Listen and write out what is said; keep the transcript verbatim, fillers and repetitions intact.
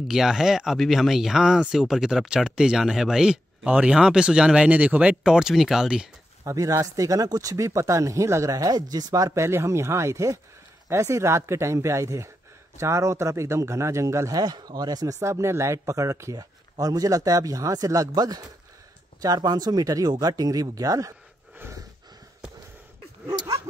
गया है। अभी भी हमें यहाँ से ऊपर की तरफ चढ़ते जाना है भाई। और यहाँ पे सुजान भाई ने देखो भाई टॉर्च भी निकाल दी। अभी रास्ते का ना कुछ भी पता नहीं लग रहा है। जिस बार पहले हम यहाँ आए थे ऐसे ही रात के टाइम पे आए थे, चारों तरफ एकदम घना जंगल है और ऐसे में सब ने लाइट पकड़ रखी है। और मुझे लगता है अब यहाँ से लगभग चार पाँच सौ मीटर ही होगा टिंगरी बुग्याल।